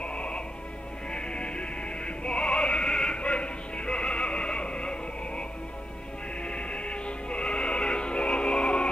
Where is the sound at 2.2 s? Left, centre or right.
Left.